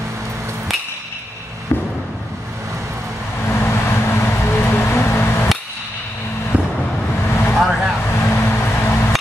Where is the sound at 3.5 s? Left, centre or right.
Left.